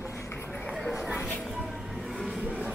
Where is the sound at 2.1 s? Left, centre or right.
Centre.